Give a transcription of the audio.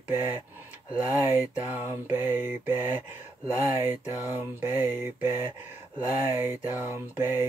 Lie down, baby, lie down, baby, lie down, baby.